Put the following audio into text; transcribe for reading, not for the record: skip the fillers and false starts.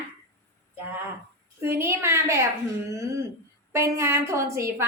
จ้าผืนนี้มาแบบ เป็นงานโทนสีฟ้า